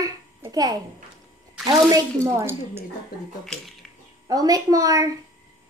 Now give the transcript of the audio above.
Okay. I'll make more. I'll make more.